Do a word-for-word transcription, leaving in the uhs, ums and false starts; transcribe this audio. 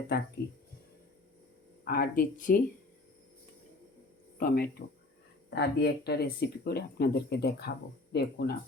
থাকি। আর দিচ্ছি টমেটো। তা দিয়ে একটা রেসিপি করে আপনাদেরকে দেখাবো, দেখুন।